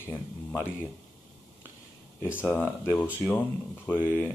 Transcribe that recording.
María. Esta devoción fue